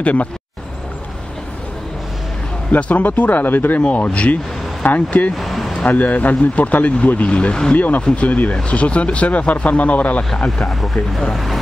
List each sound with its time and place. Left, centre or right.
0.0 s speech: left
2.7 s speech: left
3.8 s speech: left
5.4 s a sound: centre
5.9 s speech: left